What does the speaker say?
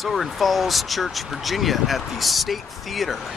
So we're in Falls Church, Virginia at the State Theater.